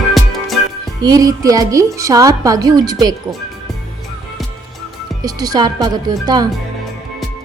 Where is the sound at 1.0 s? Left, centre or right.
Centre.